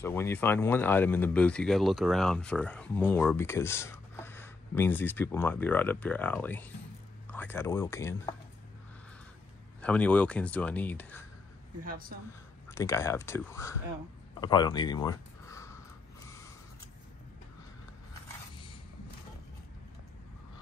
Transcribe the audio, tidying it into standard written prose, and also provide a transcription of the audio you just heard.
So when you find one item in the booth, you got to look around for more because it means these people might be right up your alley. I like that oil can. How many oil cans do I need? You have some? I think I have two. Oh. I probably don't need any more.